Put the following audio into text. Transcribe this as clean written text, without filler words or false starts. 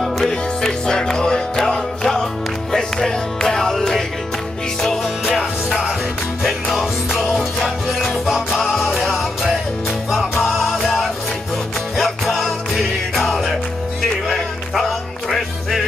Tristi se noi piangiamo e sempre allegri bisogna stare, e il nostro piangere fa male al re, fa male al ricco e al cardinale, diventan tristi.